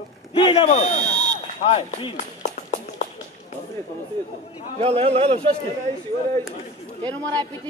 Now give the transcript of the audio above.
بين أبو هاي بين. بسيطة بسيطة. يلا يلا يلا شاشتي. ولا شيء ولا شيء.